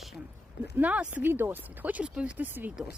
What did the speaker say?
На свій досвід. Хочу розповісти свій досвід.